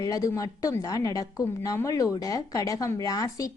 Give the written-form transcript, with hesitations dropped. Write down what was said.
நல்லது மட்டும்தான் நடக்கும். நம்மளோட கடகம் ராசி.